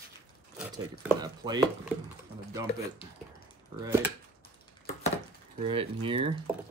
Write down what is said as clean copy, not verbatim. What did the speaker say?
I take it from that plate. I'm gonna dump it right in here.